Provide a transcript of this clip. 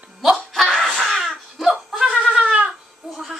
Mohaha! Mohaha!